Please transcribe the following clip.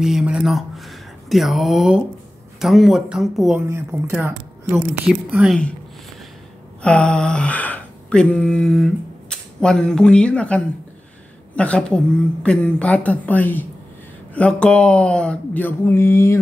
มาแล้วเนาะ เดี๋ยวทั้งหมดทั้งปวงเนี่ยผมจะลงคลิปให้ เป็น วันพรุ่งนี้แล้วกัน นะครับผมเป็น part ถัดไป แล้วก็เดี๋ยวพรุ่งนี้